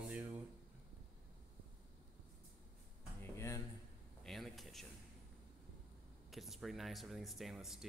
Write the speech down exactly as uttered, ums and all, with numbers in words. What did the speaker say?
New again, and the kitchen. Kitchen's pretty nice, everything's stainless steel.